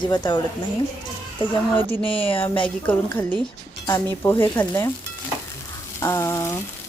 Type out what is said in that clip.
अजिबात आवडत नाही, त्याच्यामुळे तिने मॅगी करून खाल्ली. आम्ही पोहे खाल्ले.